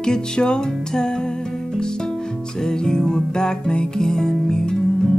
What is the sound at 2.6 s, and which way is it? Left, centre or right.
Music, centre.